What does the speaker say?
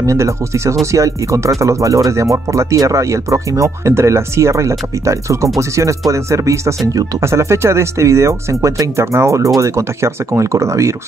También de la justicia social y contrasta los valores de amor por la tierra y el prójimo entre la sierra y la capital. Sus composiciones pueden ser vistas en YouTube. Hasta la fecha de este video se encuentra internado luego de contagiarse con el coronavirus.